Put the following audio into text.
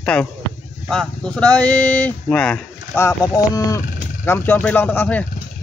ទៅ បាទសួស្តី បាទ បាទបងប្អូនកម្មជនព្រៃឡង់ទាំងអស់គ្នា។